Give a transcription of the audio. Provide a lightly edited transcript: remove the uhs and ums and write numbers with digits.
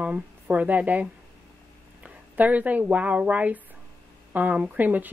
for that day. Thursday, wild rice, cream of